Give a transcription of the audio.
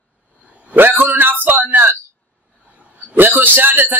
ويكونون أفضل الناس ويكون سادة.